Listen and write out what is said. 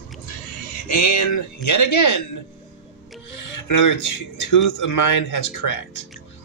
And yet again, another tooth of mine has cracked.